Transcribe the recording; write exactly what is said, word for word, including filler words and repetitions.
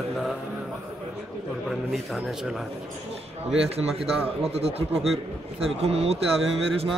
Hérna, vorum bara að reyna að nýta hann eins vel og hægt er. Og við ætlum ekkert að láta þetta trufla okkur þegar við komum á móti að við höfum verið svona.